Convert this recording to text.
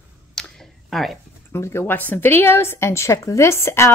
All right, I'm gonna go watch some videos and check this out.